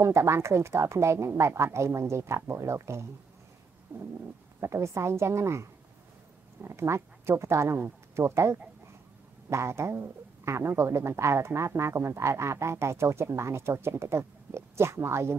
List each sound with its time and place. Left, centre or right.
0.0 s speech: right
3.9 s bird: right
4.6 s speech: right